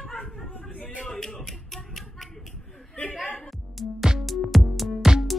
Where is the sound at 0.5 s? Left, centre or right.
Left.